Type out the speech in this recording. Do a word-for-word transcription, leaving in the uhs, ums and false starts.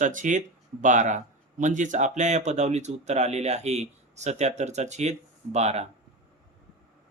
छेद बारा. म्हणजेच आपल्या या पदावलीचं उत्तर आलेले आहे सत्याहत्तरचा छेद बारा.